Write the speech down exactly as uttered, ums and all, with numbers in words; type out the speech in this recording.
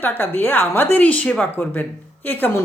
টাকা দিয়ে আমাদেরই সেবা করবেন, এ কেমন?